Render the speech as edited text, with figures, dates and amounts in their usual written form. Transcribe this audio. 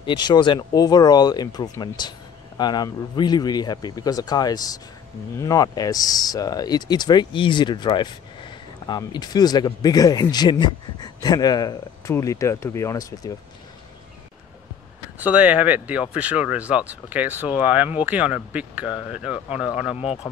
It shows an overall improvement, and I'm really, really happy because the car is not as it's very easy to drive. It feels like a bigger engine than a 2 liter, to be honest with you. So there you have it, the official result. Okay, so I am working on a big on a more